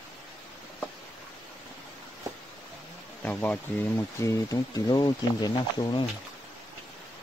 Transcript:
Tàu vò chỉ một chi chúng chỉ lô chim để nó xu nữa.